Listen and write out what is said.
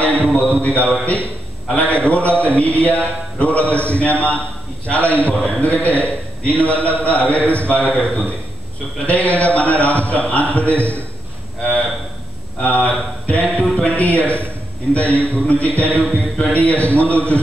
Improve అవుతుంది కాబట్టి, అలాగే role of the media, role of the cinema ఇది చాలా ఇంపార్టెంట్. ఎందుకంటే దీనివల్ల కూడా అవేర్నెస్ బాగా పెరుగుతుంది. సో ప్రత్యేకంగా మన రాష్ట్రం ఆంధ్రప్రదేశ్ 10 to 20 years ఇంత నుంచి 10 to 20 years ముందు.